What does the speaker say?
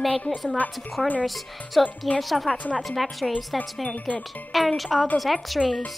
Magnets in lots of corners, so it gives off lots and lots of X-rays. That's very good. And all those X-rays.